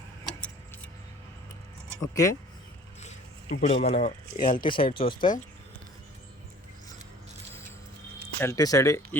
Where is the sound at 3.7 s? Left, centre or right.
Left.